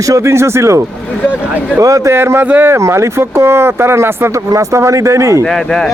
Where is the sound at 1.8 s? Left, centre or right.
Right.